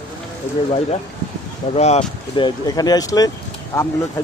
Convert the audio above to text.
এই যে ভাইরা, তারা এখানে আসলে আমগুলো খাই।